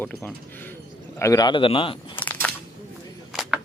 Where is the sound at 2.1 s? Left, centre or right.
Centre.